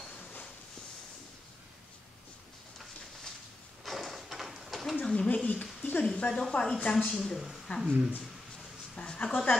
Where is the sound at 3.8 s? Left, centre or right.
Centre.